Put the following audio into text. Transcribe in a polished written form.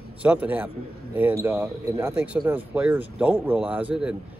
Something happened, and I think sometimes players don't realize it, and.